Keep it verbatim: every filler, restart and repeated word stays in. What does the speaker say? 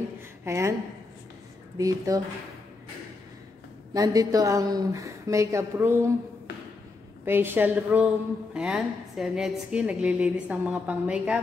Ayan. Dito. Nandito ang makeup room, facial room. Ayan. Si Netsky naglilinis ng mga pang makeup.